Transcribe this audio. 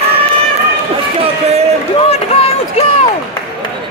Let's go, Peyton. Come on, Divine, let's go!